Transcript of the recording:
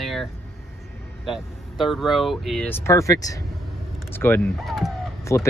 There. That third row is perfect. Let's go ahead and flip it.